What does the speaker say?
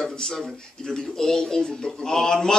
7-7. You're going to be all over Brooklyn. On